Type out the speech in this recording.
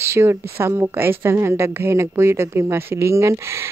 Sure, samo kay sa daghay nagpuyo daghay masilingan.